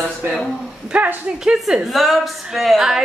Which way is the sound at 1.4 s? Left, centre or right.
Centre.